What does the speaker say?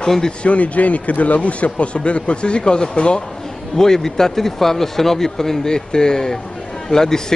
Condizioni igieniche della Russia posso bere qualsiasi cosa, però voi evitate di farlo, se no vi prendete la.